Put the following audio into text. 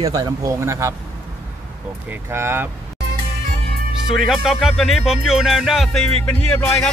จะใส่ลำโพงนะครับ โอเคครับ สวัสดีครับก๊อฟครับตอนนี้ผมอยู่ใน Honda Civic เป็นที่เรียบร้อยครับ